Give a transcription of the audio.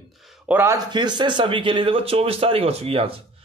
और आज फिर से सभी के लिए देखो 24 तारीख हो चुकी है आज।